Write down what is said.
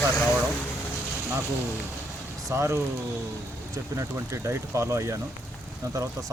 రావడం, నాకు సారు చెప్పినటువంటి డైట్ ఫాలో అయ్యాను. దాని తర్వాత.